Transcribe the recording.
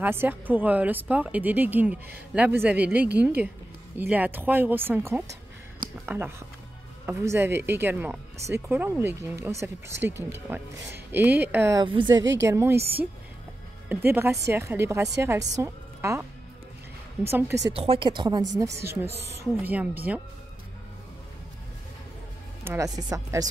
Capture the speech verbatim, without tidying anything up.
Brassières pour euh, le sport et des leggings. Là, vous avez leggings. Il est à trois euros cinquante. Alors, vous avez également... C'est collant ou leggings? Oh, ça fait plus leggings, ouais. Et euh, vous avez également ici des brassières. Les brassières, elles sont à... Il me semble que c'est trois quatre-vingt-dix-neuf si je me souviens bien. Voilà, c'est ça. Elles sont